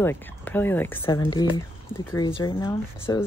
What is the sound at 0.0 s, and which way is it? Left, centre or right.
Speech, centre.